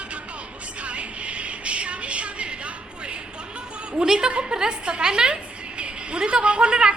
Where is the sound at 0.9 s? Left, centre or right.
Right.